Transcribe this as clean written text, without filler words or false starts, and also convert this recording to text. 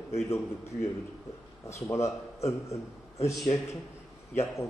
Et donc depuis à ce moment-là un siècle, on